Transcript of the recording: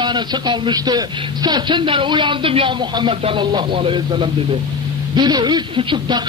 Tanesi kalmıştı. Sesinden uyandım ya Muhammed sallallahu aleyhi ve sellem dedi. Dedi 3,5 dakika.